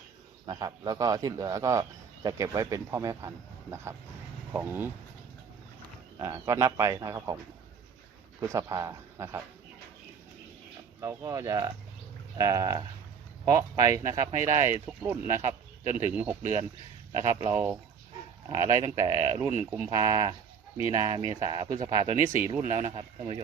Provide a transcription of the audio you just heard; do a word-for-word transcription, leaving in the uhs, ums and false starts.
นะครับ แล้วก็ที่เหลือก็จะเก็บไว้เป็นพ่อแม่พันธุ์นะครับ ของ อ่าก็นับไปนะครับของ พฤษภานะครับ เราก็จะ อ่าเพาะไปนะครับให้ได้ทุกรุ่นนะครับ จนถึงหกเดือนนะครับ เรา ไล่ตั้งแต่รุ่นกุมภามีนาเมษาพฤษภาตัวนี้สี่รุ่นแล้วนะครับท่านผู้ชม